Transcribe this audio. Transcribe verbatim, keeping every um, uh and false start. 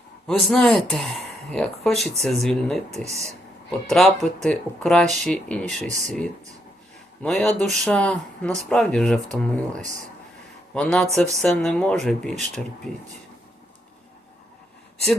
Ви знаєте, як хочеться звільнитись, потрапити у кращий інший світ. Моя душа насправді вже втомилась, вона це все не може більш терпіть. Всі.